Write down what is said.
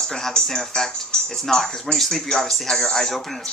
It's going to have the same effect. It's not, because when you sleep, you obviously have your eyes open and it's